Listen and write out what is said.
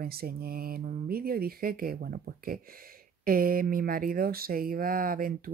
Enseñé en un vídeo y dije que, bueno, pues que mi marido se iba a aventurar.